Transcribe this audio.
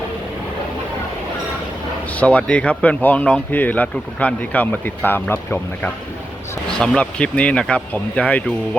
สวัสดีครับเพื่อนพ้องน้องพี่และทุกๆท่านที่เข้ามาติดตามรับชมนะครับ สำหรับคลิปนี้นะครับ ผมจะให้ดู